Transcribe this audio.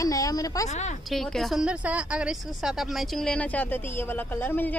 नया मेरे पास। ठीक है। सुंदर सा, अगर इसके साथ आप मैचिंग लेना चाहते हो तो ये वाला कलर मिल जाएगा।